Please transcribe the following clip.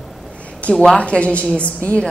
Que o ar que a gente respira